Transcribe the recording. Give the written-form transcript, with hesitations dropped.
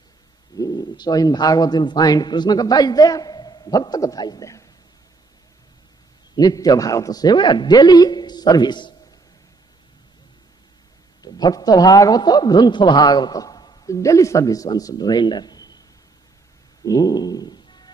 So in Bhagavata you will find Krishna Katha is there, Bhakta Katha is there. Nitya Bhagavata Seva, daily service. Bhakta Bhagavata, Grantha Bhagavata, daily service one should render.